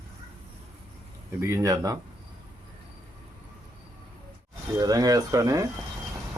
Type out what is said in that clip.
బిగించేద్దాం. ఈ విధంగా వేసుకొని.